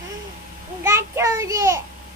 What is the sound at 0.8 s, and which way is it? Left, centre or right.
A child's voice, centre.